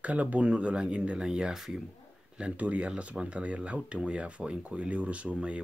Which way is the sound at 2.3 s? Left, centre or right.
Right.